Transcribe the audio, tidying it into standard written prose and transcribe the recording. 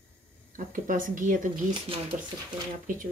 आपके पास घी है तो घी इस्तेमाल कर सकते हैं, आपकी।